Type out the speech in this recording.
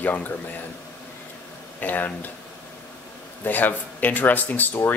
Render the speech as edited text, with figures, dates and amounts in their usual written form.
Younger Man. And they have interesting stories.